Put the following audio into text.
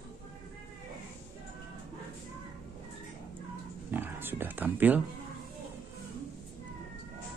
Nah, sudah tampil.